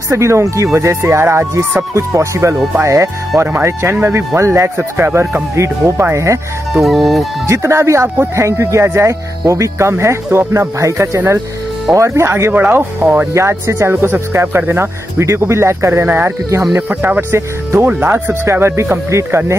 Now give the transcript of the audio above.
सभी लोगों की वजह से यार आज ये सब कुछ पॉसिबल हो पाया है और हमारे चैनल में भी 1 लाख सब्सक्राइबर कंप्लीट हो पाए हैं। तो जितना भी आपको thank you किया जाए वो भी कम है। तो अपना भाई का चैनल और भी आगे बढ़ाओ और याद से चैनल को सब्सक्राइब कर देना, वीडियो को भी लाइक कर देना यार, क्योंकि हमने फटाफट से 2 लाख सब्सक्राइबर भी कंप्लीट करने हैं।